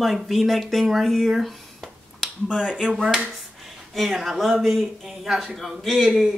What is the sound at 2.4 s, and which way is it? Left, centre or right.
Speech, centre.